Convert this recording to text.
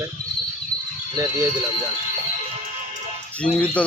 নে, দিয়ে দিলাম, যা। চিংড়ির তো।